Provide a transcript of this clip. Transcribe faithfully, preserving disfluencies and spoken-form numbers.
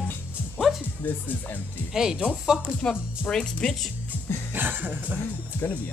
What? This is empty. Hey, don't fuck with my brakes, bitch. It's gonna be.